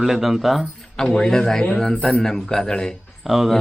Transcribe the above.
ಒಳ್ಳೇದಂತ? ಒಳ್ಳೇದಾಯ್ತದಂತ ನಂಬಿಕೆ ಅದಳೆ. ಹೌದಾ?